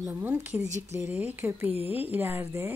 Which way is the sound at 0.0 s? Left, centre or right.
Centre.